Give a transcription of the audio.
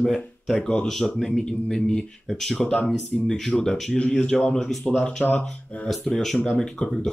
tego z żadnymi innymi przychodami z innych źródeł. Czyli jeżeli jest działalność gospodarcza, z której osiągamy jakikolwiek